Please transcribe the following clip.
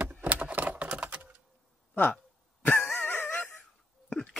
That.